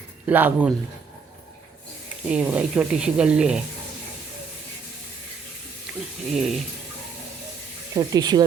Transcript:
लागून. हे बघा, ही छोटीशी गल्ली आहे. ही छोटीशी.